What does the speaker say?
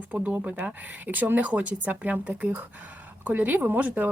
Вподоби. Да? Якщо вам не хочеться прям таких кольорів, ви можете.